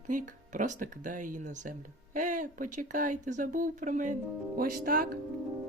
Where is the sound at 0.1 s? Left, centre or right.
Right.